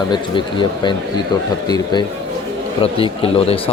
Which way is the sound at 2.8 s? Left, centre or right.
Left.